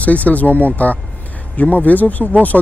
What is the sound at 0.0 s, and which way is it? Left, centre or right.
Speech, left.